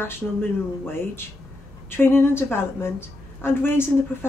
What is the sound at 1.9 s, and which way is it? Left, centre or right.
A woman's voice, left.